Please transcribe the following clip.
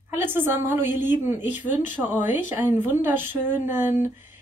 Hallo zusammen, hallo ihr Lieben. Ich wünsche euch einen wunderschönen